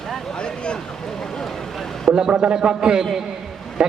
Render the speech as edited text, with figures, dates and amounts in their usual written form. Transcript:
উল্লাপাড়া দলের পক্ষে।